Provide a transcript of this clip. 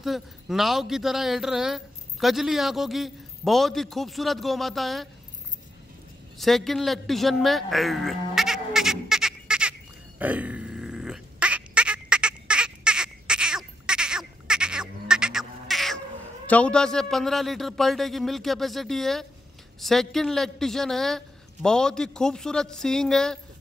नाव की तरह एडर है, कजली आंखों की बहुत ही खूबसूरत गौ माता है। सेकंड लैक्टेशन में 14 से 15 litre per day की मिल्क कैपेसिटी है। सेकंड लैक्टेशन है, बहुत ही खूबसूरत सींग है।